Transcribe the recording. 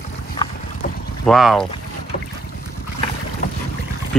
Wow.